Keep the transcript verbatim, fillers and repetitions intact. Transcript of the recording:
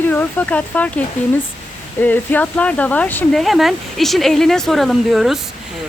Fakat fark ettiğimiz e, fiyatlar da var. Şimdi hemen işin ehline soralım diyoruz.